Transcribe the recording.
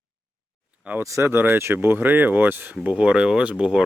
А оце, до речі, бугри, ось бугори, ось бугор.